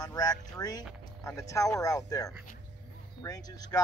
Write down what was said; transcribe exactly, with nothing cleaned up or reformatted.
On rack three, on the tower out there. Range and Sky.